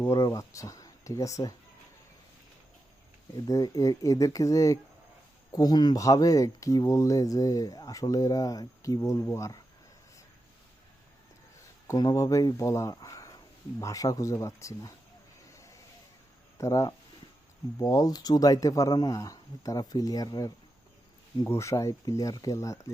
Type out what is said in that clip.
শুয়োরের বাচ্চা, ঠিক আছে? এদেরকে যে কোনভাবে কি বললে যে আসলে এরা কি বলবো, আর কোনোভাবেই বলা ভাষা খুঁজে পাচ্ছি না। তারা বল চুদাইতে পারে না, তারা প্লেয়ারের ঘোষায় প্লেয়ারকে।